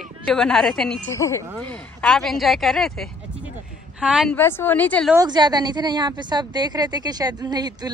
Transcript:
जो बना रहे थे नीचे, आप एंजॉय कर रहे थे? अच्छी जगह थी। हाँ, बस वो नीचे लोग ज्यादा नहीं थे ना, यहाँ पे सब देख रहे थे कि शायद नहीं।